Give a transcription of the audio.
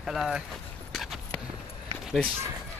Hello. This.